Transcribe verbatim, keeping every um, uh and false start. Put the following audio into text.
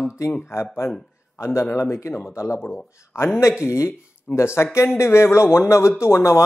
Something happen, அந்த நிலைமைக்கு நம்ம தள்ளப்படுவோம். அன்னைக்கு இந்த செகண்ட் வேவ்ல ஒன்னை வித்து ஒன்னை.